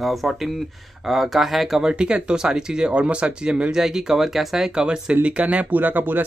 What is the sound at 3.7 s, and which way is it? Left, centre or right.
Speech, centre.